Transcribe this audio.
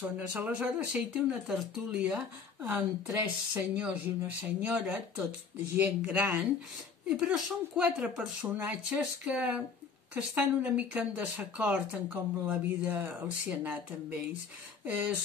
Aleshores, ell té una tertúlia amb tres senyors i una senyora, tot gent gran, però són quatre personatges que estan una mica en desacord en com la vida els hi ha anat amb ells.